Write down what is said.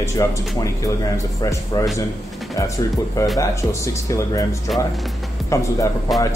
Get you up to 20 kilograms of fresh frozen throughput per batch, or 6 kilograms dry. Comes with our proprietary